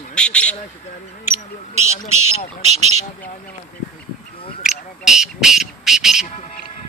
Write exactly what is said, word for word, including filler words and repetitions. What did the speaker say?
شکاری نہیں آ وی اگوں جاندا میں کھڑا ہنے لا کے آ جاواں کہ چور تے دھارا کر کے۔